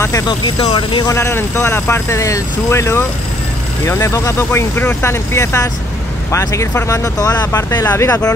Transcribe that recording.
Hace poquito hormigonaron en toda la parte del suelo y donde poco a poco incrustan en piezas para seguir formando toda la parte de la viga.